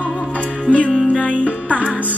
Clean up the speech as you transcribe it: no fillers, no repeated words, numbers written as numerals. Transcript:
Nhưng nay ta.